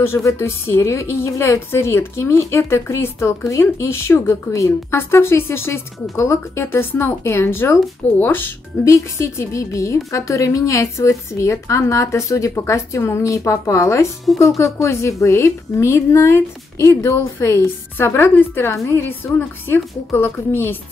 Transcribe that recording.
Тоже в эту серию и являются редкими. Это Crystal Queen и Sugar Queen. Оставшиеся 6 куколок — это Snow Angel, Posh, Big City BB, которая меняет свой цвет. Она-то, судя по костюму, мне и попалась. Куколка Cozy Babe, Midnight и Doll Face. С обратной стороны рисунок всех куколок вместе.